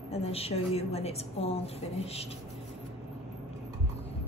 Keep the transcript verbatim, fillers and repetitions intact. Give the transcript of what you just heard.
And then show you when it's all finished.